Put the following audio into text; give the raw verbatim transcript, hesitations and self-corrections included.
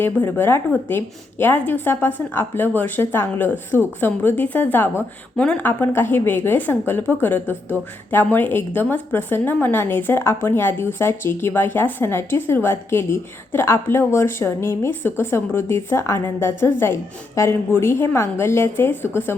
भरभराट होते. याच दिवसापासून आपलं वर्ष चांगलं, सुख समृद्धीचं जावं म्हणून आपण काही वेगळे संकल्प करत असतो. त्यामुळे एकदमच प्रसन्न मनाने जर आपण ह्या दिवसाची किंवा ह्या सणाची सुरुवात केली तर आपलं वर्ष नेहमी सुखसमृद्धीचं, आनंदाचं जाईल. कारण गुढी हे मांगल्याचे, सुख.